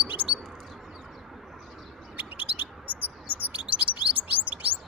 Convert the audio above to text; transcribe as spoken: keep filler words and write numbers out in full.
(no speech)